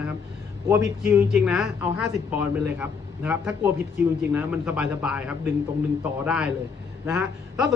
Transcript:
ครับ กลัวผิดคิวจริงๆนะ เอา 50 ปอนด์ไปเลยครับนะครับ ถ้ากลัวผิดคิวจริงๆนะ มันสบายๆครับ ดึงตรงดึงต่อได้เลยนะฮะถ้า